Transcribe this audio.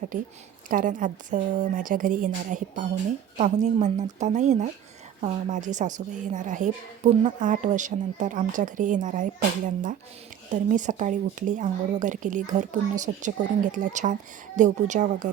कारण आज माझ्या घरी येणार आहे पाहुणे. पाहुणे म्हणता नाही येणार, माझी सासूबाई येणार आहे. पूर्ण 8 वर्षानंतर आमच्या घरी येणार आहे पहिल्यांदा. तर मी सकाळी उठली, आंघोळ वगैरे केली, घर पूर्ण स्वच्छ करून घेतलं, छान देवपूजा वगैरे.